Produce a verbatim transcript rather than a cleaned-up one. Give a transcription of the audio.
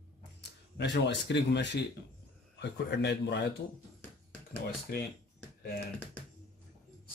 Meeshan waa screenku, meeshii ay ku xidhnayd muraayaddu. Kana waa screen.